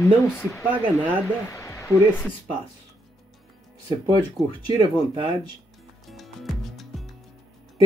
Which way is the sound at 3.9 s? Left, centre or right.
Centre.